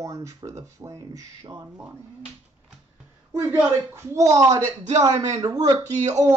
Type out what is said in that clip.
Orange for the Flames, Sean Monahan. We've got a quad diamond rookie.